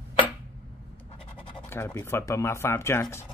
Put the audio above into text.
Gotta be flipping my flapjacks.